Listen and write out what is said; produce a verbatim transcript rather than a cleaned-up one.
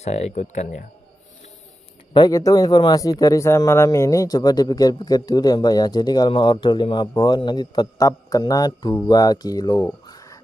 Saya ikutkan ya. Baik, itu informasi dari saya malam ini. Coba dipikir-pikir dulu ya Mbak ya. Jadi kalau mau order lima pohon nanti tetap kena dua kilo.